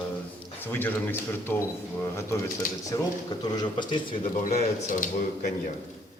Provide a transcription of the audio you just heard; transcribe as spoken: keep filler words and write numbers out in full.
С выдержанных спиртов э, готовится этот сироп, который уже впоследствии добавляется в коньяк.